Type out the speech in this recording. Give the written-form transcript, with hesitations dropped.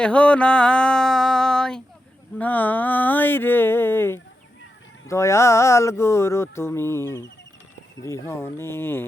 কেহ নাই নাই রে দয়াল গুরু তুমি বিহনে।